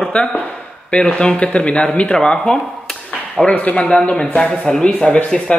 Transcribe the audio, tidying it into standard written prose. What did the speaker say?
Pero tengo que terminar mi trabajo. Ahora le estoy mandando mensajes a Luis a ver si está.